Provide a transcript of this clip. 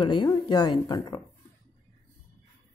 Join பண்ணுறோம்.